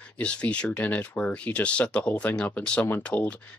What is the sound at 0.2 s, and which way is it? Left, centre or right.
Speech, centre.